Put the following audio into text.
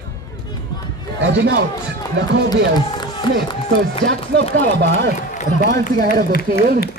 Edging out, Lacovius Smith. So it's Jackson of Calabar advancing ahead of the field.